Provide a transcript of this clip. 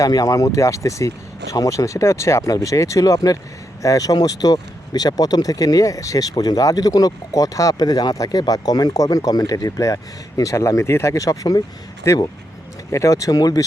আমি আমার মধ্যে আসতেছি, সমস্যা নেই, সেটা হচ্ছে আপনার বিষয়। এই ছিল আপনার সমস্ত বিষয় প্রথম থেকে নিয়ে শেষ পর্যন্ত। আর যদি কোনো কথা আপনাদের জানা থাকে বা কমেন্ট করবেন, কমেন্টের রিপ্লাই ইনশাল্লাহ আমি দিয়ে থাকি, সবসময় দেবো। এটা হচ্ছে মূল বিষয়।